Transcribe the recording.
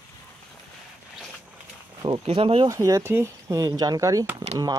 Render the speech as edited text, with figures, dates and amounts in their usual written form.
तो किसान भाइयों, ये थी जानकारी।